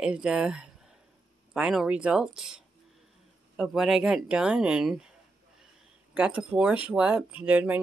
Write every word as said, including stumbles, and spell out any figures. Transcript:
Is the final results of what I got done, and got the floor swept. There's my